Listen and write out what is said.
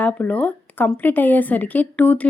గ్యాప్లో కంప్లీట్ అయ్యేసరికి 2-3.